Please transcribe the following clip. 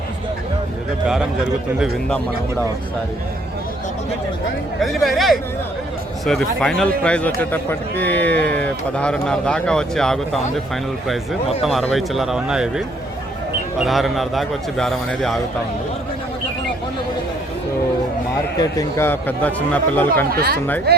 ఏదో బేరం జరుగుతుంది, విందాం మనం కూడా ఒకసారి. సో ఇది ఫైనల్ ప్రైస్ వచ్చేటప్పటికి 16.5 దాకా వచ్చి ఆగుతూ ఉంది ఫైనల్ ప్రైస్. మొత్తం 60 చిల్లర ఉన్నాయి ఇవి. 16.5 దాకా వచ్చి బేరం అనేది ఆగుతూ ఉంది. సో మార్కెట్ ఇంకా పెద్ద చిన్న పిల్లలు కనిపిస్తున్నాయి.